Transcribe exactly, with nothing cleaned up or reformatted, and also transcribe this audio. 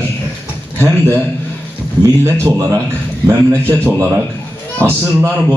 Hem de millet olarak, memleket olarak asırlar boyunca.